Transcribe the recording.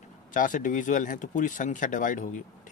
4 से डिविजिबल हैं तो पूरी संख्या डिवाइड होगी।